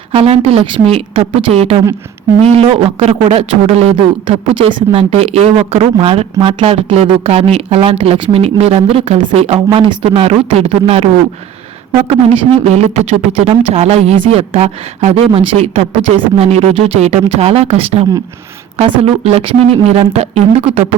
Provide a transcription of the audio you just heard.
అలాంటి లక్ష్మి తప్పు చేయటం మీలో ఒక్కరు కూడా చూడలేదు. తప్పు చేసిందంటే ఏ ఒక్కరూ మాట్లాడట్లేదు. కానీ అలాంటి లక్ష్మిని మీరందరూ కలిసి అవమానిస్తున్నారు, తిడుతున్నారు. ఒక మనిషిని వేలెత్తి చూపించడం చాలా ఈజీ అత్త. అదే మనిషి తప్పు చేసిందని రుజువు చేయటం చాలా కష్టం. అసలు లక్ష్మిని మీరంతా ఎందుకు తప్పు